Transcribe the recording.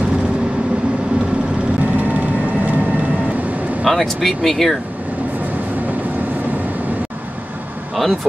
Onyx beat me here. Unfortunately.